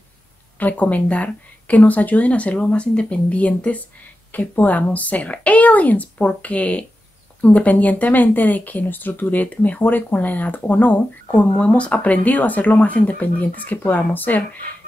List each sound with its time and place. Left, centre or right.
0.6 s speech: left